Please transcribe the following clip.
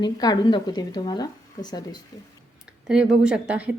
आणि काढून दाखवते मी तुम्हाला कसा दिसतो. तर हे बघू शकता, हे.